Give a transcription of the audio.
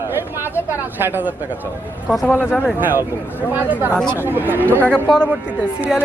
60,000 টাকা চাও। কথা বলা যাবে? হ্যাঁ, অল্প। আচ্ছা, তো কাকা পরবর্তীতে সিরিয়াল।